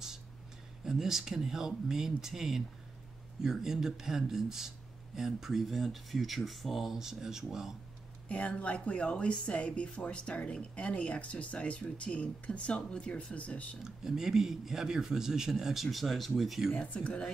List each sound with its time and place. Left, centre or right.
0.8 s speech: centre
8.3 s speech: left
13.8 s speech: centre
16.7 s speech: left